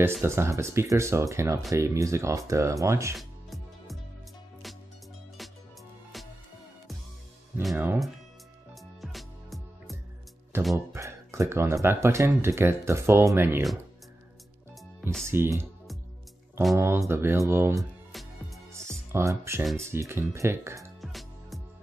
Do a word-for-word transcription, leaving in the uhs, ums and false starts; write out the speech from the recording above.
This does not have a speaker, so I cannot play music off the watch. Now, double click on the back button to get the full menu. You see all the available options you can pick.